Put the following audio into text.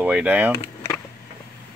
The way down.